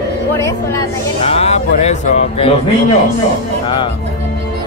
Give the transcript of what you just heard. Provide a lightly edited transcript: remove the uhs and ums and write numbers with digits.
Por eso la Nayeli. Ah, por eso, ok. Los niños. Ah.